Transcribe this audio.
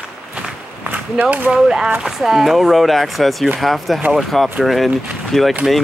No road access. No road access. You have to helicopter in. He like may